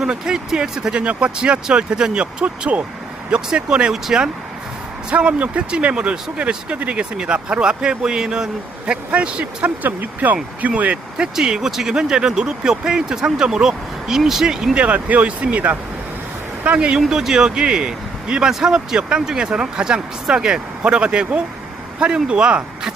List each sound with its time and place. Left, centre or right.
0.0 s speech: centre
3.9 s speech: centre
5.1 s speech: right
11.2 s speech: centre
14.8 s speech: right